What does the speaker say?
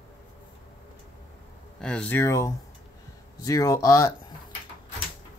That's 0, 0 aught.